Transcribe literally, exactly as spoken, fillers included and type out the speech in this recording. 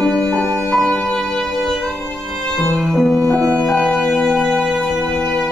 (no speech)